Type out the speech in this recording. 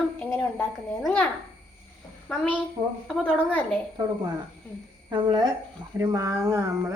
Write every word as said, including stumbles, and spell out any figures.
എങ്ങനെ ഉണ്ടാക്കുന്നതെന്നും കാണാം. മമ്മി, അപ്പോൾ തുടങ്ങുകയല്ലേ? തുടങ്ങുവാണ്. നമ്മൾ ഒരു മാങ്ങ നമ്മൾ.